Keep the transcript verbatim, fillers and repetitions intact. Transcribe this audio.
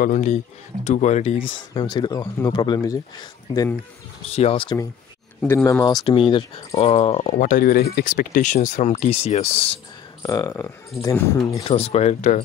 Only two qualities. Ma'am said, oh, no problem, Vijay. Then she asked me. Then ma'am asked me that uh, what are your expectations from T C S? Uh, then it was quite uh,